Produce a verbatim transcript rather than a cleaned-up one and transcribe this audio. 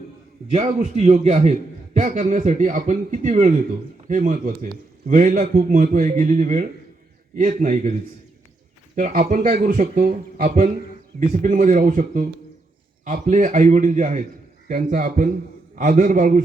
ज्या गोष्टी योग्य आहेत त्या करण्यासाठी आपण किती वेळ देतो हे महत्त्वाचं आहे. वेळेला खूप महत्त्व आहे. गेलेली वेळ येत नाही कधीच. तर आपण काय करू शकतो? आपण डिसिप्लिनमध्ये राहू शकतो. आपले आईवडील जे आहेत त्यांचा आपण आदर बाळगू.